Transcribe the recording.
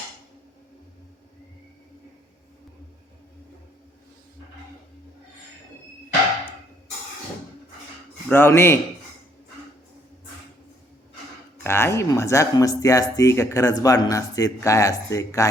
Brownie, काय मजाक मस्ती असते का खरंच भांडणं असते, काय असते काय?